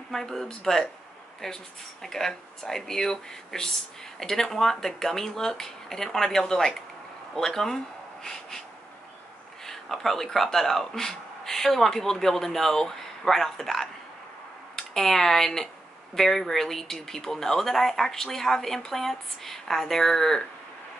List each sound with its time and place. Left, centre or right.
0.1 s speech: centre
9.7 s speech: centre